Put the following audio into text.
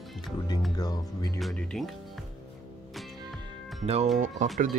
including video editing. Now after